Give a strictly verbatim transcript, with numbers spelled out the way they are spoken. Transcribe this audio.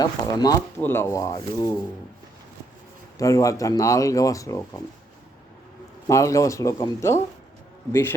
పరమాత్ముల వారు. తరువాత నాలుగవ శ్లోకం. నాలుగవ శ్లోకంతో విష.